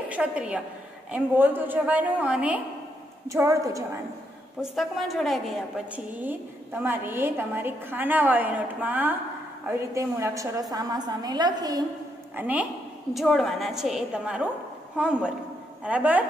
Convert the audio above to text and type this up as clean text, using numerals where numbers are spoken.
ક્ષત્રિય, એમ બોલતું જવાનું અને જોડતું જવાનું. પુસ્તકમાં જોડાઈ ગયા પછી તમારે તમારી ખાનાવાળી નોટમાં આવી રીતે મૂળાક્ષરો સામા સામે લખી અને જોડવાના છે. એ તમારું હોમવર્ક, બરાબર?